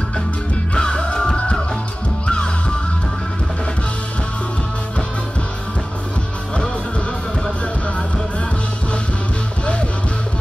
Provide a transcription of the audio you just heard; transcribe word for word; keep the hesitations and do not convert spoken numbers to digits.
มาร่วมสนุกครับกับขวัญใจมหาชนฮะ